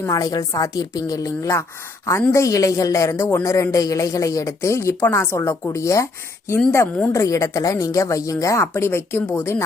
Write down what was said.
மாலைகள் சாத்தியிருப்பீங்க இல்லைங்களா, அந்த இலைகள்ல இருந்து 1-2 இலைகளை எடுத்து இப்போ நான் சொல்லக்கூடிய இந்த 3 இடத்துல நீங்க வையுங்க. அப்படி வைக்கும்போது